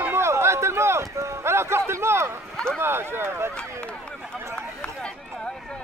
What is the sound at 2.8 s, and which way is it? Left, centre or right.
Run, right.